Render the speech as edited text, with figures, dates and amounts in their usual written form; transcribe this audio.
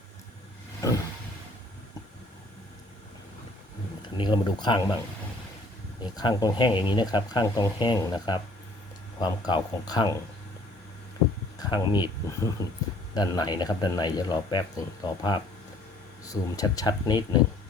คราวนี้เรามาดูข้างบ้าง นี่ข้างต้องแห้งอย่างนี้นะครับ ข้างต้องแห้งนะครับ ความเก่าของข้างมีด ด้านในนะครับ ด้านในจะรอแป๊บหนึ่งรอภาพ ซูมชัดๆนิดหนึ่ง